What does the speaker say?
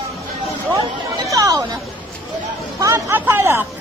Run through the town. Pan Akala.